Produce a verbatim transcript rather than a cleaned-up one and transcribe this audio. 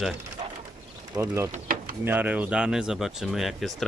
Podlot w miarę udany. Zobaczymy, jakie straty.